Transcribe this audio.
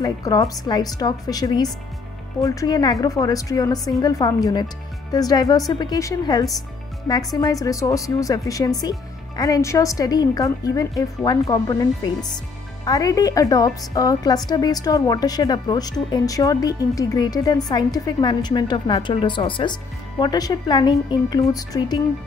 like crops, livestock, fisheries, poultry and agroforestry on a single farm unit. This diversification helps maximize resource use efficiency and ensure steady income even if one component fails. RAD adopts a cluster-based or watershed approach to ensure the integrated and scientific management of natural resources. Watershed planning includes treating